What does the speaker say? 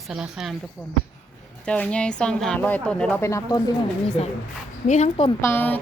สารคามทุกคน เจ้าใหญ่สร้าง500ต้นเดี๋ยวเราไปนับต้นที่มันมีสักมีทั้งต้นปลา